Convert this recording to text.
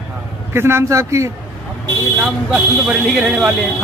किस नाम से आपकी? नाम उनका, हम तो बरेली के रहने वाले हैं।